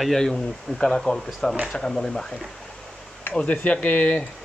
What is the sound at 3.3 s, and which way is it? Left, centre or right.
Speech, left.